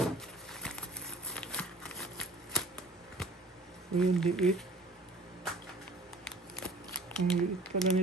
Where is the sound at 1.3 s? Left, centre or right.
Centre.